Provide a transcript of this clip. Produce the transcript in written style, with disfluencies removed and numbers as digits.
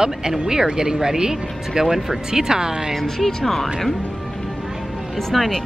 And we are getting ready to go in for tea time. Tea time. It's 9